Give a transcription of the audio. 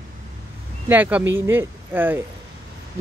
Like I mean it.